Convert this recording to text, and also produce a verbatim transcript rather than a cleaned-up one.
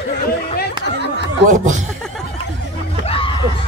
Cuerpo.